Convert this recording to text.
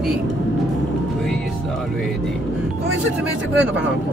VSRAD。うん、こういう説明してくれるのかな。